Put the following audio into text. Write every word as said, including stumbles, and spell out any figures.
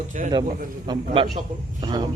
এটা বা- সকল। হ্যাঁ।